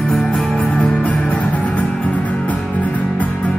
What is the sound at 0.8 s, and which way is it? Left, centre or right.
Music, centre.